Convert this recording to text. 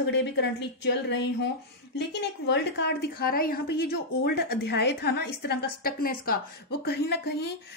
झगड़े भी करंटली चल रहे हों, लेकिन एक वर्ल्ड कार्ड दिखा रहा है यहाँ पे, ये जो ओल्ड अध्याय था ना इस तरह का स्टकनेस का, वो कहीं ना कहीं।